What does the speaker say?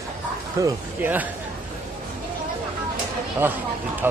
好，行。好，日头。